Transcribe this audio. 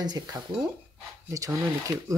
색하고, 근데 저는 이렇게.